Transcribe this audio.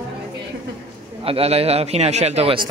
Alla fine ha scelto questa.